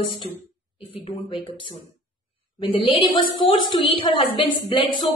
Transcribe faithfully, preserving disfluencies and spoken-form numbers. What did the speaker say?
Too, if we don't wake up soon. When the lady was forced to eat her husband's blood soaked